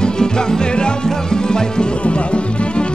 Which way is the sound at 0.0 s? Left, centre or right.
Left.